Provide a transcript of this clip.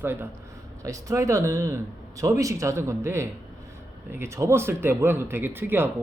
스트라이다. 자, 이 스트라이다는 접이식 자전거인데 이게 접었을 때 모양도 되게 특이하고.